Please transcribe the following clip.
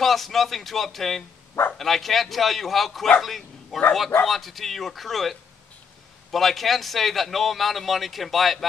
Costs nothing to obtain, and I can't tell you how quickly or in what quantity you accrue it, but I can say that no amount of money can buy it back.